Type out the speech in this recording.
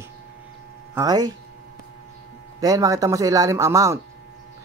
Okay? Then, makita mo sa ilalim amount.